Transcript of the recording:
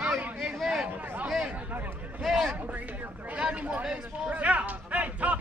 Hey, Lynn, got any more baseballs? Yeah. Hey, top.